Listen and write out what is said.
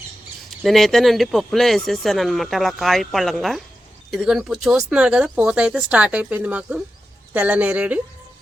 నేనైతేనండి పప్పులో వేసేసాను అనమాట అలా కాయ పళ్ళంగా. ఇదిగోండి చూస్తున్నారు కదా, పూత అయితే స్టార్ట్ అయిపోయింది మాకు తెల్ల నేరేడు.